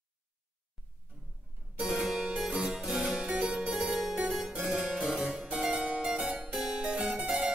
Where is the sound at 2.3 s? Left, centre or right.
Centre.